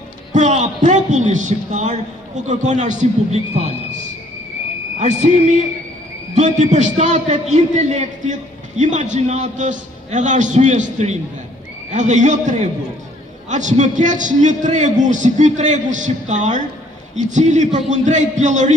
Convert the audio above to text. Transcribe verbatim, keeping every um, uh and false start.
Pra, populli shqiptar po kërkon arsim publik falas. Arsimi duhet t'i përshtatet intelektit, imagjinatës edhe arsyes të rinjve, edhe jo tregut. Aq më keq një tregu si ky tregu shqiptar, i cili përkundrejt pjellorisë.